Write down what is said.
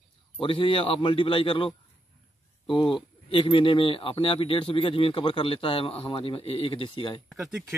और इसलिए आप मल्टीप्लाई कर लो तो एक महीने में अपने आप ही 150 बीघा ज़मीन कवर कर लेता है हमारी एक देसी गाय। प्राकृतिक।